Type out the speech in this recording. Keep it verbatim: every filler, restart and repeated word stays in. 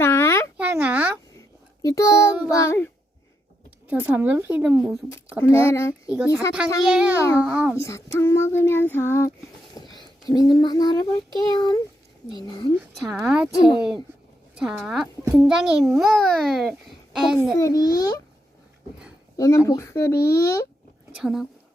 향아 유튜버. 저 담배 피는 모습 같아요. 이거 오늘은 이 사탕이에요. 이 사탕 먹으면서 재밌는 만화를 볼게요. 얘는 자, 제, 자, 등장인물 N 복슬이, 얘는 아니. 복슬이. 전하고.